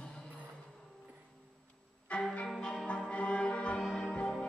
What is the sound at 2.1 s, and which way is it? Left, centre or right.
Music, left.